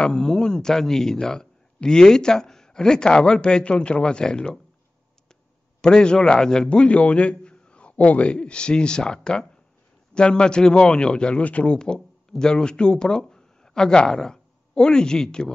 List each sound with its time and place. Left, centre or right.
0.0 s speech: centre
5.8 s a man's voice: centre